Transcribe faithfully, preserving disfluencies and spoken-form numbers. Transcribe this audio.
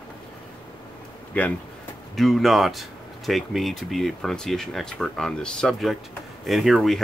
Again, do not take me to be a pronunciation expert on this subject. And here we have